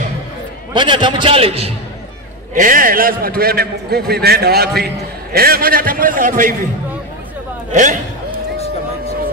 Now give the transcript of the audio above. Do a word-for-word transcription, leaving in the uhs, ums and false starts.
Mwenye atamchallenge. Eh, lazima tuone nguvu imeenda wapi. Eh, mwenye atamweza hapa hivi. Eh?